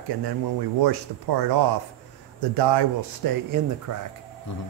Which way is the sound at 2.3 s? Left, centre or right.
Right.